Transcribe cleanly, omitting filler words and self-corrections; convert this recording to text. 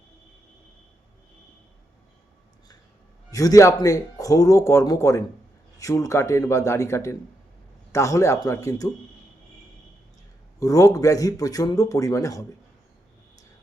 যদি আপনি ক্ষৌর কর্ম করেন, চুল কাটেন বা দাড়ি কাটেন, তাহলে আপনার কিন্তু রোগ ব্যাধি প্রচণ্ড পরিমাণে হবে।